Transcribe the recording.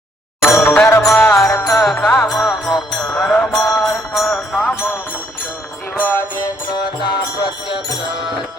धर्मार्थ काम मोक्ष. धर्मार्थ काम मोक्ष. शिव देखता प्रत्यक्ष.